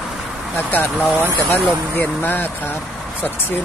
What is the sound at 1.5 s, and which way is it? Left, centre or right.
Speech, left.